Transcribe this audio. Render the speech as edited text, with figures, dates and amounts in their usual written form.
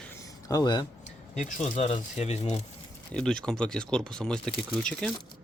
Але якщо зараз я візьму, ідуть в комплекті з корпусом ось такі ключики.